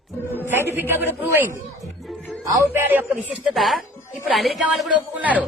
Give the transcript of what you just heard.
Scientific గా కూడా prove అయింది. ఆవు పేడ యొక్క విశిష్టత ఇప్పుడు అమెరికా వాళ్ళు కూడా ఒప్పుకున్నారు.